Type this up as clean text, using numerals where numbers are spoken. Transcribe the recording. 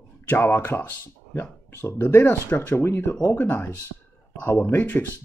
Java class. Yeah, so the data structure, we need to organize our matrix.